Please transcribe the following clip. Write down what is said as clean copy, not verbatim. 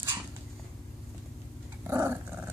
(no speech)